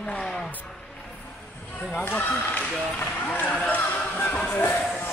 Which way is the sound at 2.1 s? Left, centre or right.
Left.